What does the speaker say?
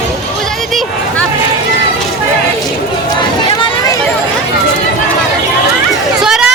पूजा दीदी. स्वरा.